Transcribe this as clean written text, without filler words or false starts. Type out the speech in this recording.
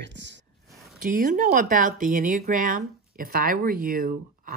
Do you know about the Enneagram? If I were you,